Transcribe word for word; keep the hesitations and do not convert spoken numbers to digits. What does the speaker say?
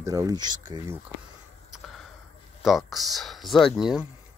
Гидравлическая вилка. Такс. Задняя.